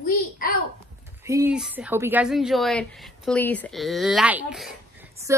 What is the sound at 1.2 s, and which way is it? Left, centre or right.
Speech, centre.